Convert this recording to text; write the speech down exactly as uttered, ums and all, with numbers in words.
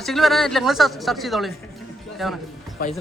വരാനായിട്ടില്ല, നിങ്ങൾ search ചെയ്തോളി. Camera. പൈസ.